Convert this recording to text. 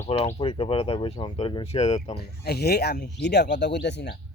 পরে আমার পরীক্ষা পরে তা কইছিলাম তোর কিন্তু শিয়া যেতাম না। হে আমি হিডা কথা কইতাছি না।